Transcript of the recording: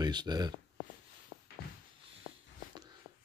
He's dead.